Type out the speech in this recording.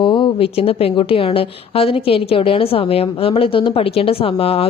വിൽക്കുന്ന പെൺകുട്ടിയാണ്. അതിനൊക്കെ എനിക്ക് എവിടെയാണ് സമയം? നമ്മളിതൊന്നും പഠിക്കേണ്ട.